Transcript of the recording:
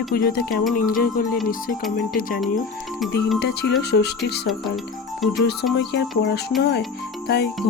পুজোতে কেমন এনজয় করলে নিশ্চয়ই কমেন্টে জানিও। দিনটা ছিল ষষ্ঠীর সকাল। পুজোর সময় কি আর পড়াশোনা হয়, তাই।